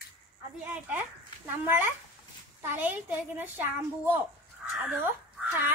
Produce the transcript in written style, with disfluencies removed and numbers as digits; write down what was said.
അതിനായിട്ട് നമ്മളെ തലയിൽ തേക്കുന്ന ഷാമ്പുവോ അതോ.